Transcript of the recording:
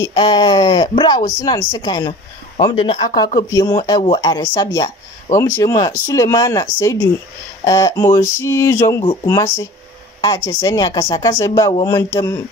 Berɛ a wɔsina no sekan no, wɔde no akɔ akɔpie mu wɔ ayaresabea. Wɔn kyerɛ mu a Sulemana Seidu Moshi Zongo Kumase a kyerɛ sɛ nea akasakasa baa wɔn ntam.